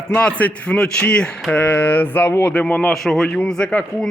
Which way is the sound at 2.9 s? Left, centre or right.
Centre.